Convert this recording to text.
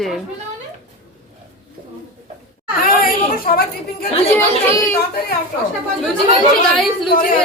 সবাই টিফিন লুচি বেলছি, লুচি বেলছি গাইস, লুচি।